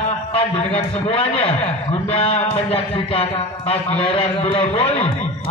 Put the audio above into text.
Panjenengan semuanya guna menyaksikan pagelaran bola voli.